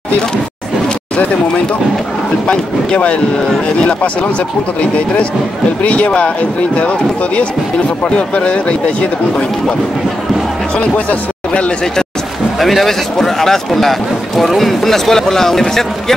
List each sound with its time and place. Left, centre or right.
2.4 s speech: left
5.9 s speech: left
8.4 s speech: left
10.8 s speech: left
12.5 s speech: centre